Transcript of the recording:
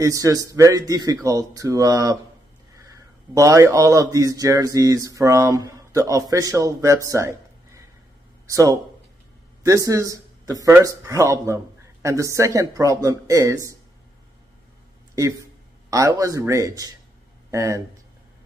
It's just very difficult to buy all of these jerseys from the official website. So this is the first problem. And the second problem is, if I was rich and